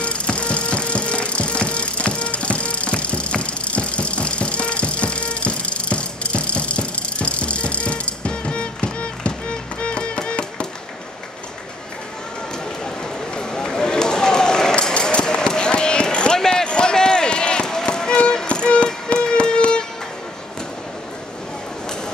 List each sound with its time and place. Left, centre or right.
0.0 s music: left
13.4 s run: left
16.3 s basketball bounce: centre
18.5 s music: left